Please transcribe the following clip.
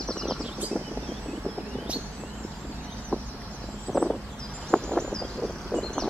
(no speech)